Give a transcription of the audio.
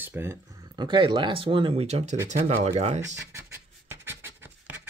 Spent. Okay, last one, and we jump to the $10, guys.